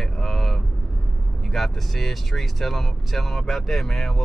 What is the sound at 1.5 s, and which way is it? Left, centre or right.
Speech, centre.